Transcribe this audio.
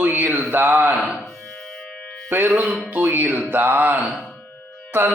துயில்தான் பெருந்துயில்தான்.